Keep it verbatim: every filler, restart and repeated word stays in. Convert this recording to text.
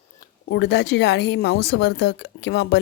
उडदाची डाळ ही मांसवर्धक किंवा बल.